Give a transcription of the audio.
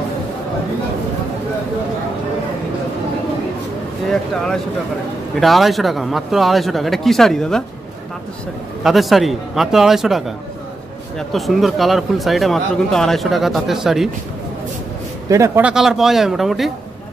এই একটা 250 টাকা। এটা 250 টাকা, মাত্র 250 টাকা। এটা কি শাড়ি দাদা? তাঁতের শাড়ি। তাঁতের শাড়ি, মাত্র 250 টাকা। এত সুন্দর কালারফুল শাড়িটা মাত্র কিন্তু 250 টাকা তাঁতের শাড়ি। তো এটা কটা কালার পাওয়া যায় মোটামুটি?